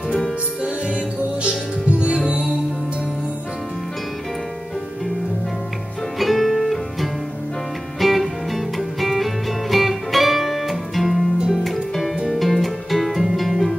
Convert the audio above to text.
Стаи кошек плывут.